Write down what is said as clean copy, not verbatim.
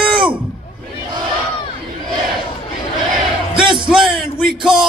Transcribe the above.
This land we call.